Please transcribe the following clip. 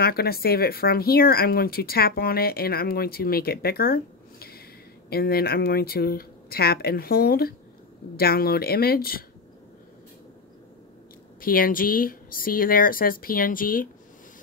Not going to save it from here. I'm going to tap on it and I'm going to make it bigger. And then I'm going to tap and hold, download image, PNG. See there it says PNG.